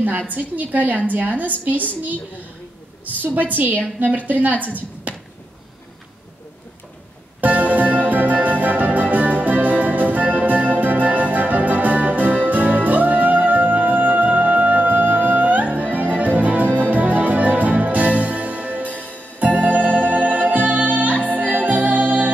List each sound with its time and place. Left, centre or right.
0.3 s a woman's voice: right
3.1 s a woman's voice: right
7.3 s music: right
18.9 s music: left
19.4 s music: right